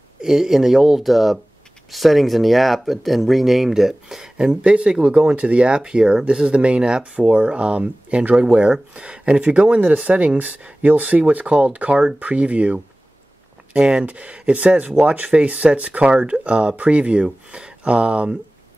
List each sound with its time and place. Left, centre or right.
0.2 s speech: centre
4.4 s speech: right
4.6 s speech: right
13.7 s speech: right